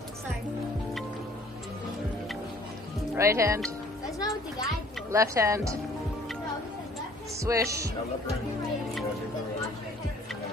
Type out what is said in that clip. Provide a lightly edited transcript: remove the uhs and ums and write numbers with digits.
Sorry. Right hand. That's not what the guy told. Left hand. No, he said left hand. Swish.